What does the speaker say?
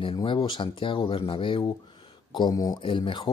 El nuevo Santiago Bernabéu como el mejor.